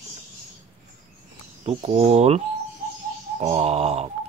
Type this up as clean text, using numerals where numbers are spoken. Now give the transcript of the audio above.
Tukul. Kok.